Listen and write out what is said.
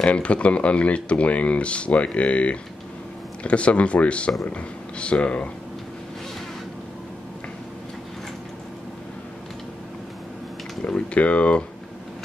And put them underneath the wings like a 747. So there we go.